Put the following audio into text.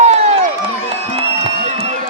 আমাদের ভাই ভাইরা।